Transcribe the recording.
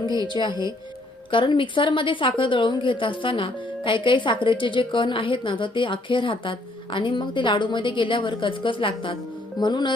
घ्यायची आहे, कारण मिक्सरमध्ये साखर दळून घेत असताना काही काही साखरेचे जे कण आहेत ना, तर ते अखे राहतात आणि मग ते लाडूमध्ये गेल्यावर कचकच लागतात. म्हणूनच.